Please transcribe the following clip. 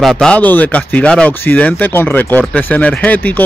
Tratado de castigar a Occidente con recortes energéticos.